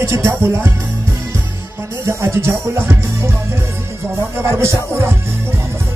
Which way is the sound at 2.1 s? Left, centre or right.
Right.